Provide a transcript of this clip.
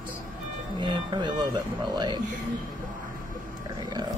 Yeah, probably a little bit more light. There we go.